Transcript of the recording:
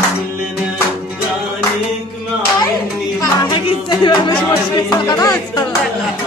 كلنا عليك مع اني. هاجي إزاي بقى؟ مش مشكلة، خلاص.